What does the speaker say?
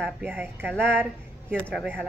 Tapias a escalar y otra vez a la